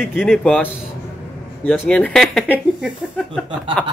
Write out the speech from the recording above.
Gini, Bos. Ya sing ngene.